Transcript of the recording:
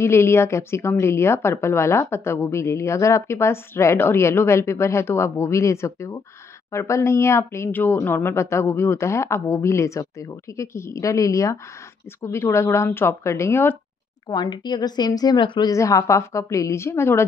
ले लिया, कैप्सिकम ले लिया, पर्पल वाला पत्ता गोभी ले लिया। अगर आपके पास रेड और yellow bell pepper है तो आप वो भी ले सकते हो, पर्पल नहीं है आप प्लेन जो नॉर्मल पत्ता गोभी होता है आप वो भी ले सकते हो, ठीक है। खीरा ले लिया, इसको भी थोड़ा थोड़ा हम चॉप कर लेंगे। और क्वांटिटी अगर सेम सेम रख लो, जैसे half half cup ले लीजिए, मैं थोड़ा।